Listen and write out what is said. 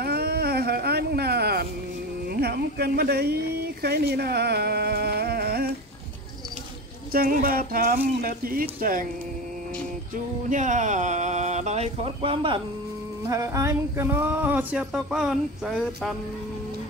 Hảư ải ꞌmứng ꞌnặn ngắm căn ꞌmá đảy khay ꞌnị ꞌna. Chắng ꞌva tham đa thí chẻng ꞌchu ꞌnhá đảy khót ꞌquám bản hảư ải ꞌmứng ꞌcọ ꞌnọ sia ꞌtọ ꞌquám chaư tăn.